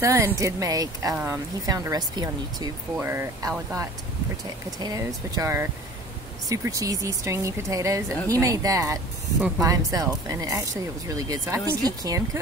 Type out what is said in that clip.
Son did make, he found a recipe on YouTube for aligot potatoes, which are super cheesy, stringy potatoes, and he made that by himself, and it was really good. So I think he can cook.